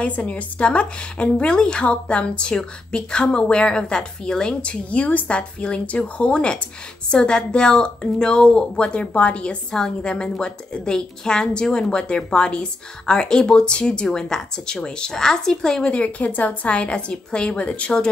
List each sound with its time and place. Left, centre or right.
0.0 s a woman's voice: left; by 15.8 s centre
15.8 s speech: left